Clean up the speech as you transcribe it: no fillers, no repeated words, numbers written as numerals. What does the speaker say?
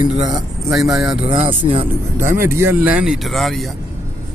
တရားလှိုင်သာယာတံတားအစင်းရလို့ပဲ။ဒါပေမဲ့ဒီကလမ်းနေတံတားတွေက